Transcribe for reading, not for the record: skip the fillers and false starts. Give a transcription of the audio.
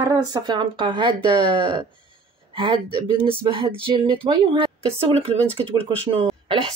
قررت صافي غنبقى هاد بالنسبة هاد ال gel nettoyant. كتسولك البنت كتقول لك شنو على.